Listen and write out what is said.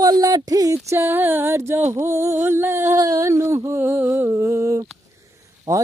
लाठी चार्ज होला नु हो।